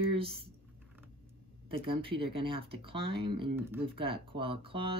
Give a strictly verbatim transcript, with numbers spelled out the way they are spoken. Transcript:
Here's the gum tree they're gonna have to climb, and we've got koala claws.